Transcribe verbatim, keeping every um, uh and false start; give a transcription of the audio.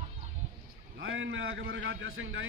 Line में आगे बढ़ेगा डैशिंग।